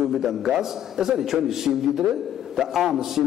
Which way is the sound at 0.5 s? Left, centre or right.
Centre.